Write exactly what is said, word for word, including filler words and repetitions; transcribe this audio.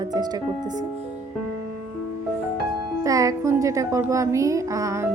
চেষ্টা করতেছি। তা এখন যেটা করব আমি।